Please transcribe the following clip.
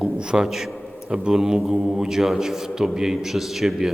Ufać, aby On mógł działać w Tobie i przez Ciebie.